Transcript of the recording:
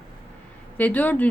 Ve dördüncü.